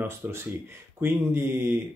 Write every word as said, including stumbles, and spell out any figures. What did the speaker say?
Nostro sì. Quindi.